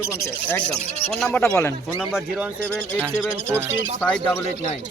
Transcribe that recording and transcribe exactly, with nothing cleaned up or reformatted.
পঞ্চাশ একদম। ফোন নাম্বারটা বলেন। Phone number zero one seven eight seven four six five double eight nine.